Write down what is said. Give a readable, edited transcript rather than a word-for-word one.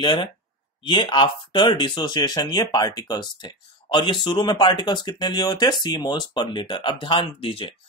Clear है? ये after dissociation ये पार्टिकल्स थे, और ये शुरू में पार्टिकल्स कितने लिए हुए थे? सी मोल्स पर लीटर। अब ध्यान दीजिए,